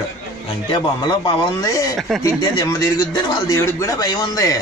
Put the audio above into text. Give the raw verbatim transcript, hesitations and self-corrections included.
అంటే బొమ్మలో పవర్ ఉంది, తింటే దిమ్మ తిరుగుద్దని వాళ్ళ దేవుడికి కూడా భయం ఉంది.